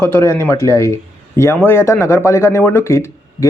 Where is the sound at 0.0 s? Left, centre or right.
Left.